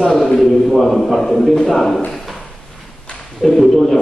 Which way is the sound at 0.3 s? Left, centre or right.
Centre.